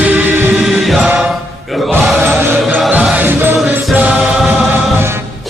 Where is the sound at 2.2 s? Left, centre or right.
Right.